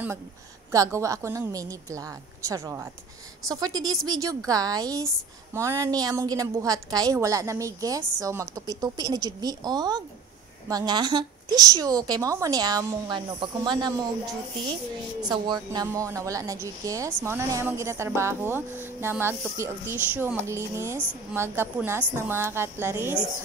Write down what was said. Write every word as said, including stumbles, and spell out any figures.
Maggagawa ako ng mini vlog. Charot. So for today's video guys, mao na ni among ginabuhat kay wala na may guest. So magtupi-tupi na jud mi og mga tissue kay mao man ni among ano pag human na mo og duty sa work na mo na wala na jud guest, mao na ni among ginatrabaho na magtupi og tissue, maglinis, magkapunas ng mga cutleries.